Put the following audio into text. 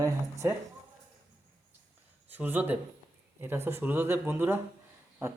হচ্ছে সূর্যদেব, এটা হচ্ছে সূর্যদেব বন্ধুরা। আর